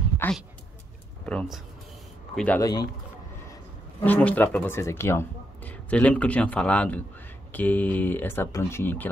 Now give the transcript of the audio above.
Ai! Pronto. Cuidado aí, hein? Deixa eu mostrar pra vocês aqui, ó. Vocês lembram que eu tinha falado que essa plantinha aqui,